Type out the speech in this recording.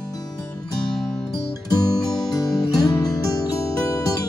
(no speech)